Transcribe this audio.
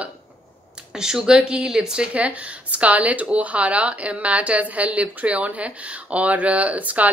Sugar की ही lipstick है, Scarlett O'Hara matte as hell lip crayon है और।